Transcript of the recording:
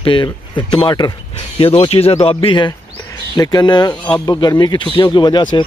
टमाटर, ये दो चीज़ें तो अब भी हैं, लेकिन अब गर्मी की छुट्टियों की वजह से।